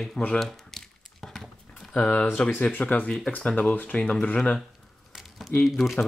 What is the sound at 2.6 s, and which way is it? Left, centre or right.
Speech, left.